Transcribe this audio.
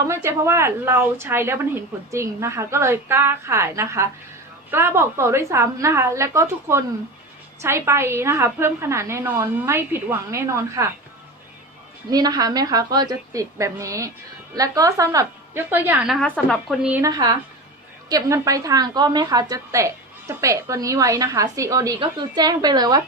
มั่นใจเพราะว่าเราใช้แล้วมันเห็นผลจริงนะคะ ก็เลยกล้าขายนะคะ กล้าบอกต่อด้วยซ้ำนะคะ และก็ทุกคนใช้ไปนะคะ เพิ่มขนาดแน่นอนไม่ผิดหวังแน่นอนค่ะ นี่นะคะแม่ค้าก็จะติดแบบนี้ แล้วก็สำหรับยกตัวอย่างนะคะสำหรับคนนี้นะคะ เก็บเงินปลายทางก็แม่ค้าจะแปะตัวนี้ไว้นะคะ COD ก็คือแจ้งไปเลยว่า